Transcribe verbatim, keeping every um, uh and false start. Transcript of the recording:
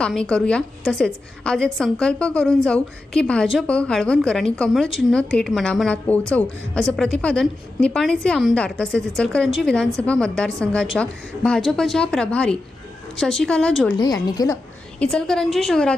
कामे करूया. तसेच आज एक संकल्प करून जाऊ की भाजप, हाळवणकर आणि कमळ चिन्ह थेट मनामनात पोहोचवू, असं प्रतिपादन निपाणीचे आमदार तसेच इचलकरंजी विधानसभा मतदारसंघाच्या भाजपच्या प्रभारी शशिकला जोल्ले यांनी केलं. इचलकरंजी शहरात.